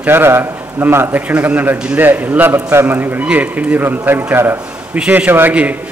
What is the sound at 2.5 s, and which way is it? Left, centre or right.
Speech, right.